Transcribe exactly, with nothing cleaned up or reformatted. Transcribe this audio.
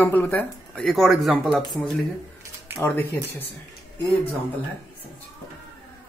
Example बताया, एक और एग्जाम्पल आप समझ लीजिए और देखिए अच्छे से। ये एग्जाम्पल है, समझिए।